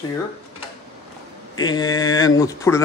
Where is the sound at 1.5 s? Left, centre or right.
Centre.